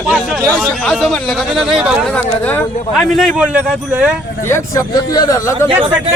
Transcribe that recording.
असं म्हणलं का मी? नाही भाऊ, सांगलं. आम्ही नाही बोलले का तुला? एक शब्द तुझ्या धरला तर. एक.